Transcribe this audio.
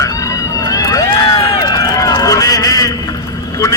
कुणीही.